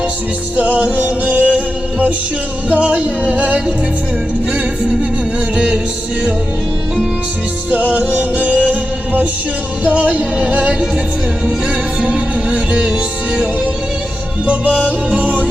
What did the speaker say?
Sis dağının başında yel küfür küfür esiyor. Sis dağının başında yel küfür küfür esiyor. Baban bu.